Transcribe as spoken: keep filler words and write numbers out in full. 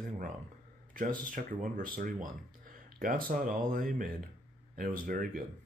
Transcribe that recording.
Wrong. Genesis chapter one, verse thirty-one. God saw it all that he made, and it was very good.